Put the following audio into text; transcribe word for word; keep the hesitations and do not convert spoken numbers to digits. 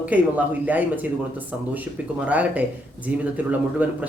ഒക്കെയും അള്ളാഹു ഇല്ലായ്മ ചെയ്തു കൊടുത്ത് സന്തോഷിപ്പിക്കുമാറാകട്ടെ. ജീവിതത്തിലുള്ള മുഴുവൻ.